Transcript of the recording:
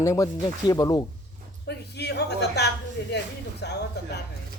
ยังบ่ยังขี่บ่ลูก เพิ่นขี่เขาก็สตาร์ทอยู่เรื่อยๆ มีลูกสาวเขาสตาร์ทให้